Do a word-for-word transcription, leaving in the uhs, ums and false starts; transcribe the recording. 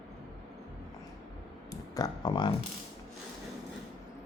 กะประมาณ